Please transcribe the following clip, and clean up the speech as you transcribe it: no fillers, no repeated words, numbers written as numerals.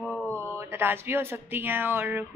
वो नाराज़ भी हो सकती हैं और।